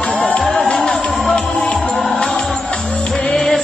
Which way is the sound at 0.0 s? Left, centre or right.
Left.